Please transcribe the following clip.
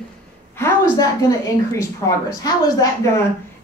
How is that going to increase progress? How is that going to